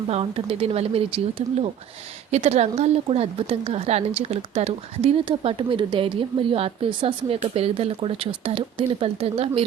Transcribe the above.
బాగుంటుంది. దీనివల్ల మీరు జీవితంలో ఇతర రంగాల్లో కూడా అద్భుతంగా రాణించగలుగుతారు. దీనితో పాటు మీరు ధైర్యం మరియు ఆత్మవిశ్వాసం యొక్క పెరుగుదల కూడా చూస్తారు. దీని ఫలితంగా మీరు